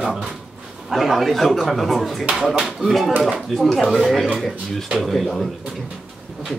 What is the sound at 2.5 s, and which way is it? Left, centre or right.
Speech, centre.